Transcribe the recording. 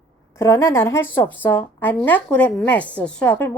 그러나 난 할 수 없어. I'm not good at math. 수학을.